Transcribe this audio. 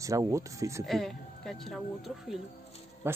Tirar o outro filho, seu filho? É, quer tirar o outro filho. Mas